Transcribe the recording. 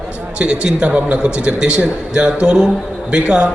চিন্তা ভাবনা করছি যে দেশের যারা তরুণ বেকার।